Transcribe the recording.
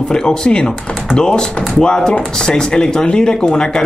Oxígeno. 2, 4, 6 electrones libres con una carga.